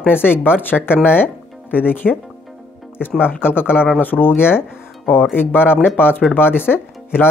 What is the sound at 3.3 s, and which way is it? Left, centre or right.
Speech, left.